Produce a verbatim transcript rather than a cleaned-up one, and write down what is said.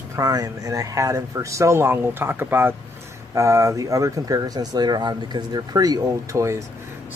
Prime, and I had him for so long. We'll talk about uh, the other comparisons later on because they're pretty old toys.